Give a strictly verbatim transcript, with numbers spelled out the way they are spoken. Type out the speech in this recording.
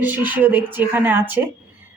শিশিও দেখছি এখানে আছে।